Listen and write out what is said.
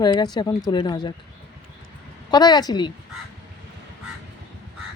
হয়ে গেছে, এখন তুলে নেওয়া যাক। কোথায় গেছিলি?